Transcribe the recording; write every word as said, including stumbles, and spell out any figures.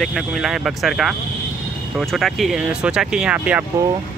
देखने को मिला है बक्सर का। तो छोटा कि सोचा कि यहाँ पे आपको।